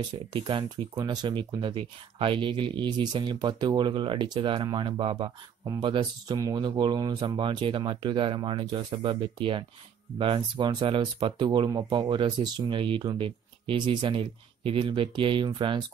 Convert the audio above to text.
എത്തിക്കാൻ വിക്കൂന ശ്രമിക്കുന്നത്. ഐ ലീഗിൽ ഈ സീസണിൽ 10 ഗോളുകൾ അടിച്ച താരമാണ് ബാബ. 9 അസിസ്റ്റും 3 ഗോളുകളും സംഭാവന ചെയ്ത മറ്റൊരു താരമാണ് ജോസബ ബെറ്റിയാൻ. ഫ്രാൻസ് ഗോൺസാൽവസ് 10 ഗോളും ഒപ്പം ഒരു അസിസ്റ്റും നൽകിയിട്ടുണ്ട് ഈ സീസണിൽ. ഇതിൽ ബെറ്റിയയും ഫ്രാൻസ്.